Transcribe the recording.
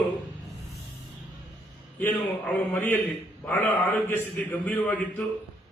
ಏನು ಅವರ ಮನೆಯಲ್ಲಿ ಬಹಳ ಆರೋಗ್ಯ ಸ್ಥಿತಿ ಗಂಭೀರವಾಗಿತ್ತು.